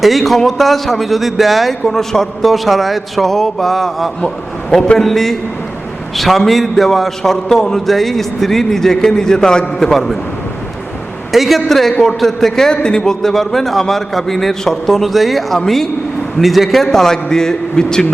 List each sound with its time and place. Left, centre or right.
0.0 s a man's voice: centre
11.3 s a man's voice: centre